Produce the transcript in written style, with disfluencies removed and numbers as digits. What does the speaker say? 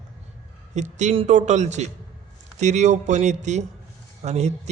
ही तीन टोटलची तिरी ओपन येते आणि ही.